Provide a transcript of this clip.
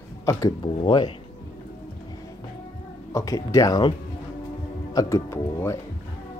A good boy. Okay, down. A good boy.